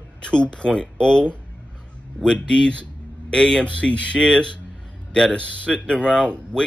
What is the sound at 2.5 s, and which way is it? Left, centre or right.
Speech, left.